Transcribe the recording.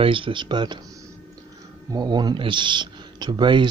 Raise this bed. What I want is to raise